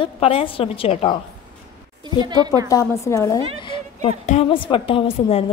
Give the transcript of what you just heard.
പറയാൻ ശ്രമിച്ചു കേട്ടോ. ഹിപ്പോപ്പൊട്ടാമസിന് അവൾ പൊട്ടാമസ് പൊട്ടാമസ് എന്നായിരുന്നു.